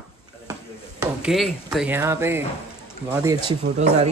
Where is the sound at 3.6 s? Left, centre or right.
Right.